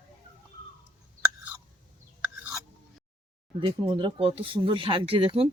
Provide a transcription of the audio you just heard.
দেখুন বন্ধুরা কত সুন্দর লাগছে দেখুন।